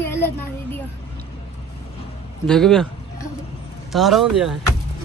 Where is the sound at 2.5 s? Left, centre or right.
Centre.